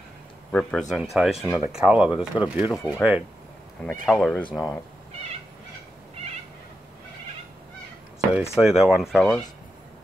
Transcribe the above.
Representation of the colour, but it's got a beautiful head and the colour is nice. So you see that one, fellas?